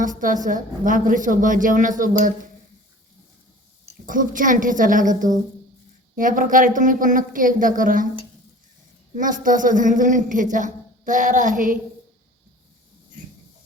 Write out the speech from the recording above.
मस्त असं भाकरीसोबत, जेवणासोबत खूप छान ठेचा लागतो. या प्रकारे तुम्ही पण नक्की एकदा करा. मस्त असं झणझणीत ठेचा तयार आहे.